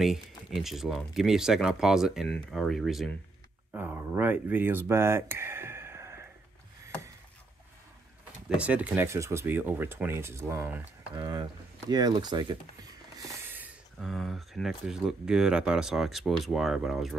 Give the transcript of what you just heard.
Inches long. Give me a second, I'll pause it and I'll resume. All right, video's back. They said the connector is supposed to be over 20 inches long. Yeah, it looks like it. Connectors look good. I thought I saw exposed wire, but I was wrong.